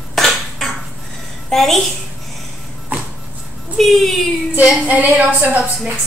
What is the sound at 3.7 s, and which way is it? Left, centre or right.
Speech, centre.